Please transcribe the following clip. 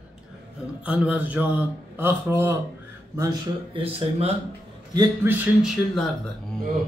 Anvarjon, Ahror, man shu eslayman 70-yillarda.